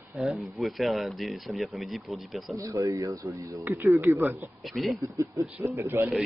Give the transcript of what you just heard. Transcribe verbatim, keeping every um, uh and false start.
Hein? Vous pouvez faire un dé- samedi après-midi pour dix personnes. Israélien, soi-disant. Qu'est-ce que tu veux qu'il fasse? Shmini.